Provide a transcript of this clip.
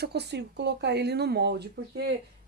Eu consigo colocar ele no molde, porque